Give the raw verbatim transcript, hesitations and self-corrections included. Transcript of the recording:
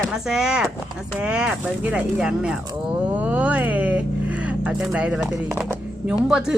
มาแซ่บมาแซ่บเบิ่งที่ไหนอีหยังเนี่ย โอ้ย เอาจังไดเดี๋ยวบัดนี้หยุมบ่ถือ